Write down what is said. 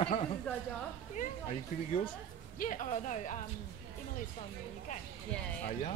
This is our job. Yeah. Are you Kiwi girls? Yeah, oh no, Emily's from the UK. Yeah. Yeah.